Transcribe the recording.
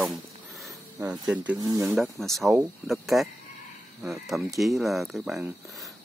Trồng trên những đất mà xấu, đất cát, thậm chí là các bạn.